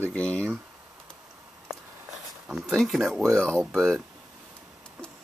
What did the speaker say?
The game. I'm thinking it will, but.